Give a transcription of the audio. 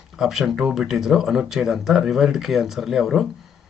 Option 2 ಬಿಟ್ಟಿದ್ರು ಅನುಚ್ಛೇದ ಅಂತ. Revised key ಆನ್ಸರಲ್ಲಿ ಅವರು.